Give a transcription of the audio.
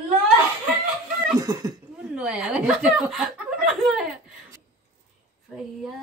Kun nohoi. Kun nohoi.